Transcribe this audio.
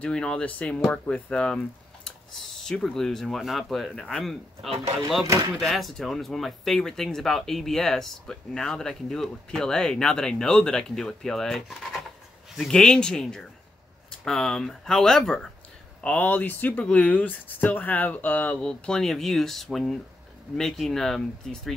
Doing all this same work with superglues and whatnot, but I love working with acetone. It's one of my favorite things about ABS, but now that I can do it with PLA, now that I know that I can do it with PLA, it's a game changer. However, all these superglues still have plenty of use when making these 3D